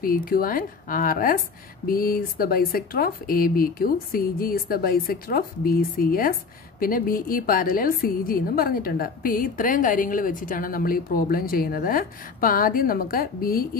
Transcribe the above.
PQ and RS. B is the bisector of ABQ, CG is the bisector of BCS. പിന്നെ BE parallel CG എന്നും പറഞ്ഞിട്ടുണ്ട്. അപ്പോൾ ഈ ഇത്രയും കാര്യങ്ങൾ വെച്ചിട്ടാണ് നമ്മൾ ഈ പ്രോബ്ലം ചെയ്യുന്നത്. അപ്പോൾ ആദ്യം നമുക്ക് BE